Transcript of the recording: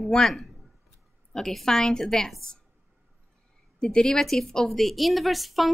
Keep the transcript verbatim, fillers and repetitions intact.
one. Okay, find this. The derivative of the inverse function.